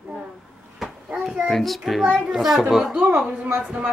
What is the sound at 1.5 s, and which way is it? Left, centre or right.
A woman's voice, centre.